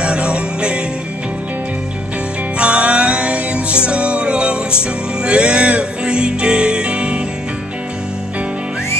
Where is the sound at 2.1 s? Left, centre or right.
Right.